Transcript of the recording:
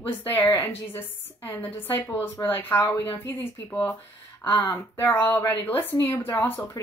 Was there, and Jesus and the disciples were like, how are we going to feed these people? They're all ready to listen to you, but they're also pretty